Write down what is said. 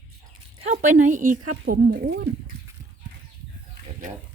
เข้าไปไหนอีกครับผมหมูอ้วน That.